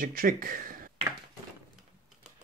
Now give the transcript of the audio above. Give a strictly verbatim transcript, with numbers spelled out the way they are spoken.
Trick.